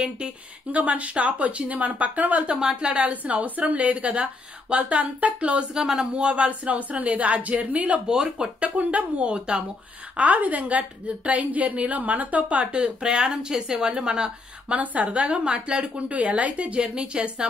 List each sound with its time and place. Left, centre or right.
0.7 s a woman's voice: right
2.6 s speech: right
3.0 s a woman's voice: right
5.8 s speech: centre
6.1 s a woman's voice: right
8.1 s speech: right
8.5 s a woman's voice: right
14.7 s a woman's voice: right